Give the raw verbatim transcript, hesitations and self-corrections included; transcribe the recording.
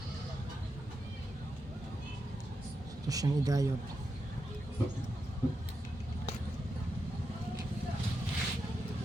Ito siyang igayot.